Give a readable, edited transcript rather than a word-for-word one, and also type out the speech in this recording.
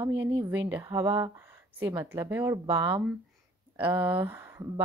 यानी विंड, हवा से मतलब है, और बाम।